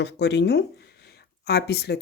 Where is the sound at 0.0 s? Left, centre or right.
Left.